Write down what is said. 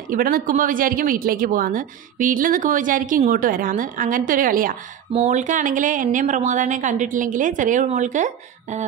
ഇവിടെ നിൽക്കുമ്പോൾ വിചാരിക്കും വീട്ടിലേക്ക് പോകാമെന്ന്, വീട്ടിൽ നിൽക്കുമ്പോൾ വിചാരിക്കും ഇങ്ങോട്ട് വരാമെന്ന്. അങ്ങനത്തെ ഒരു കളിയാണ്. മോൾക്കാണെങ്കിൽ എന്നെയും പ്രമോദാനെ കണ്ടിട്ടില്ലെങ്കിൽ ചെറിയ മോൾക്ക്.